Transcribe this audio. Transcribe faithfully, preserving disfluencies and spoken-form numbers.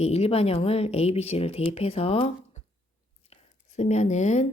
일반형을 에이비씨를 대입해서 쓰면은.